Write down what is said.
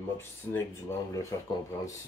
M'obstiner avec du monde, leur faire comprendre si.